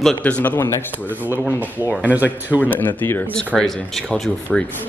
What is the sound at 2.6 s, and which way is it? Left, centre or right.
Speech, left.